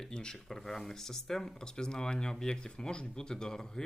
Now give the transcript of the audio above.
Інших програмних систем розпізнавання об'єктів можуть бути дорогими.